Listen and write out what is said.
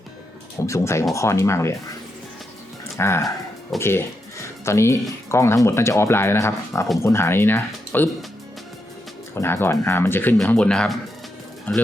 ผมสงสัยหัวข้อนี้มากเลย โอเค ตอนนี้กล้องทั้งหมดน่าจะออฟไลน์แล้วนะครับผมค้นหาในนี้นะปึ๊บ ค้นหาก่อน มันจะขึ้นไปข้างบนนะครับ